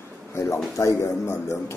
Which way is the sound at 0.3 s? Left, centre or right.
Left.